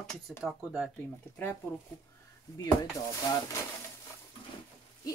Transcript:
Pločice, tako da eto imate preporuku, bio je dobar. I